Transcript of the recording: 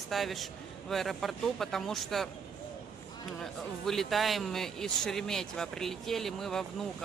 Ставишь в аэропорту, потому что вылетаем мы из Шереметьево, прилетели мы во Внуково.